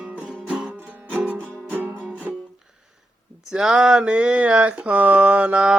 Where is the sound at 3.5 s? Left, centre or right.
Centre.